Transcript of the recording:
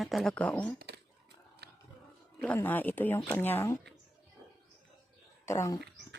Na talaga, oh. Wala na. Ito yung kanyang trunk.